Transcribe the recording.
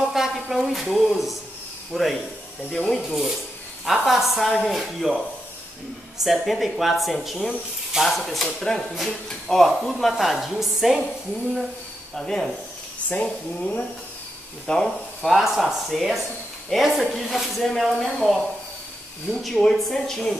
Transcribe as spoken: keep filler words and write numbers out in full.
Colocar aqui para um e doze, por aí, entendeu? um e doze. A passagem aqui, ó, setenta e quatro centímetros, passa a pessoa tranquila, ó, tudo matadinho, sem quina, tá vendo? Sem quina. Então, faço acesso. Essa aqui já fizemos ela menor, vinte e oito centímetros.